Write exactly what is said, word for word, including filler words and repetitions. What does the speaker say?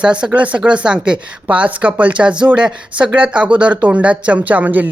सगळं सगळं सांगते. पाच कपलच्या जोड्या, सगळ्यात अगोदर तोंडात चमचा म्हणजे.